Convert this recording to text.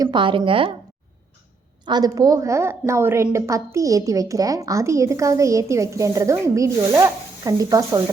பாருங்கள். அது போக நான் ஒரு 2 பத்தி ஏற்றி வைக்கிறேன். அது எதுக்காக ஏற்றி வைக்கிறேன்றதும் வீடியோவில் கண்டிப்பாக சொல்கிறேன்.